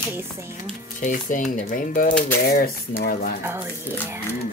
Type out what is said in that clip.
Chasing. Chasing the Rainbow Rare Snorlax. Oh, yeah.